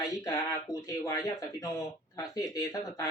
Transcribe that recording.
Kāyikā āgū devā yasassino. Dasete dasadhā